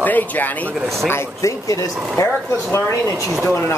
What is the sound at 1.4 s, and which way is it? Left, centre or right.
Speech, left.